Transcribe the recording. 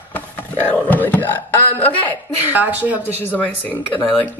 Yeah, I don't normally do that. Okay. I actually have dishes on my sink and I like